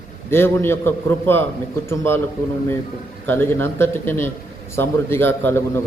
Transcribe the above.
దేవుని యొక్క కృప మీ కుటుంబాలకు మీకు కలిగినంతటికి సమృద్ధిగా కలుగును.